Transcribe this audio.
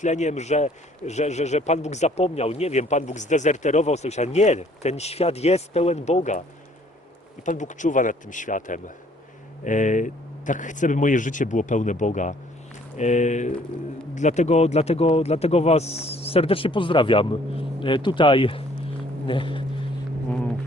Myśleniem, że Pan Bóg zapomniał, nie wiem, Pan Bóg zdezerterował z tego świata. Nie, ten świat jest pełen Boga. I Pan Bóg czuwa nad tym światem. Tak chcę, by moje życie było pełne Boga. Dlatego was serdecznie pozdrawiam. Tutaj.